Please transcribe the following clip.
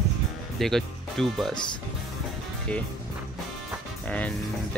They got two bus, okay, and